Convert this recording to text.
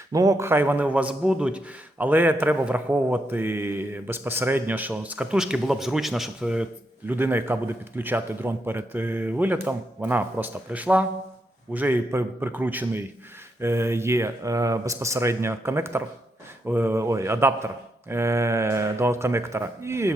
Ну ок, хай вони у вас будуть, але треба враховувати безпосередньо, що з катушки було б зручно, щоб людина, яка буде підключати дрон перед вильотом, вона просто прийшла, вже і прикручений є безпосередньо коннектор, ой, адаптер до коннектора, і